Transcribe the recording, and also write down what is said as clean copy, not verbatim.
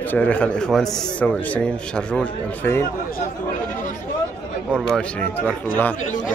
تاريخ الاخوان 26 في شهر 2 2024. تبارك الله.